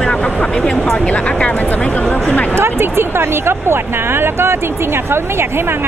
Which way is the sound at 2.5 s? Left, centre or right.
Right.